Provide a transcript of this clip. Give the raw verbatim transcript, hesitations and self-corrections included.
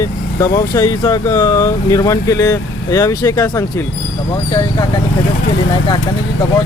दबावशाहीचा अ, निर्माण केले, याविषयी काय सांगशील? दबावशाही काकांनी कधीच केली नाही. काकांनी जी दबाव.